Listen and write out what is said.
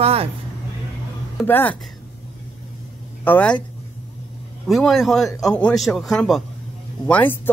5. Back. All right? We want to hold ownership accountable. Why?